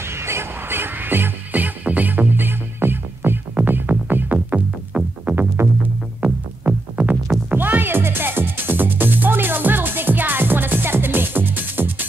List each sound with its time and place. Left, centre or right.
0.1 s music: right
5.6 s music: right
6.2 s music: right